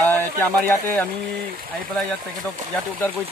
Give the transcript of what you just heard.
এতিয়া আমাৰ ইয়াতে আমি আহি পেলাই ইয়াত তেখেতক ইয়াতে উদ্ধাৰ কৰি।